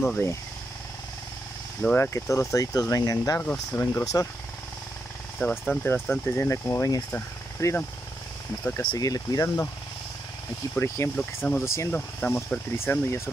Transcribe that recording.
De lograr que todos los tallitos vengan largos, de buen grosor. Está bastante, bastante llena, como ven, esta Freedom. Nos toca seguirle cuidando. Aquí, por ejemplo, ¿qué estamos haciendo? Estamos fertilizando ya solo.